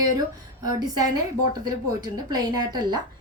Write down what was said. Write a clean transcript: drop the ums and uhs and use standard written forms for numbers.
ഒരു ഡിസൈന് ബോട്ടത്തിൽ പോയിട്ടുണ്ട്, പ്ലെയിൻ ആയിട്ടല്ല.